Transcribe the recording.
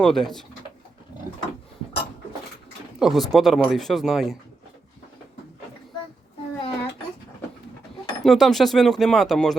Молодець. О, господар малий, все знає. Ну там ще свинок нема, там можна.